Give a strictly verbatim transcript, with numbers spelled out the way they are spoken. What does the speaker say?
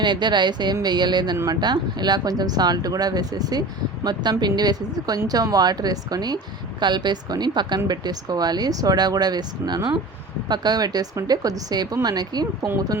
నేనైతే రైస్ ఏం వేయలేదనమాట. ఇలా కొంచెం సాల్ట్ కూడా వేసేసి మొత్తం పిండి వేసేసి కొంచెం వాటర్ వేసుకొని కలిపేసుకొని పక్కన పెట్టేసుకోవాలి. సోడా కూడా వేసుకున్నాను. పక్కకు పెట్టేసుకుంటే కొద్దిసేపు మనకి పొంగుతుంది.